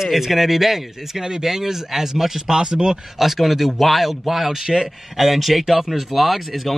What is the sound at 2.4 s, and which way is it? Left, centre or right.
Speech, right.